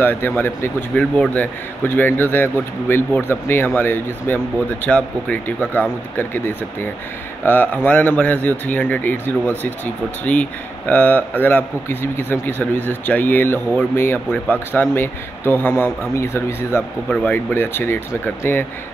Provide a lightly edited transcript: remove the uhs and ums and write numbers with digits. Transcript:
आते हैं। हमारे अपने कुछ बिल बोर्ड्स हैं, कुछ वेंडर्स हैं, कुछ बिल बोर्ड्स अपने हमारे, जिसमें हम बहुत अच्छा आपको क्रिएटिव का काम करके दे सकते हैं। हमारा नंबर है 03008016343। अगर आपको किसी भी किस्म की सर्विसेज चाहिए लाहौर में या पूरे पाकिस्तान में, तो हम ये सर्विसेज आपको प्रोवाइड बड़े अच्छे रेट्स में करते हैं।